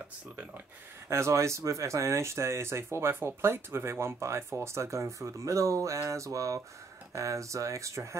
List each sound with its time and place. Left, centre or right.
1.0 s speech: right